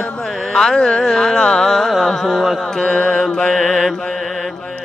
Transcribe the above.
अल्लाहु अकबर।